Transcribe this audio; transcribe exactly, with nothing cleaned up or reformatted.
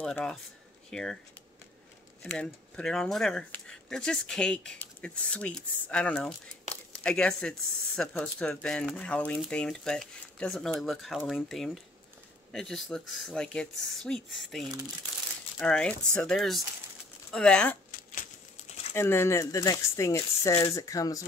It off here and then put it on whatever. It's just cake. It's sweets. I don't know. I guess it's supposed to have been Halloween themed, but it doesn't really look Halloween themed. It just looks like it's sweets themed. All right, so there's that. And then the next thing it says it comes